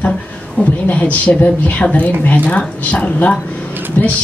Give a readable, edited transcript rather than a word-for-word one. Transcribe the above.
وبغينا هاد الشباب اللي حاضرين معنا ان شاء الله باش.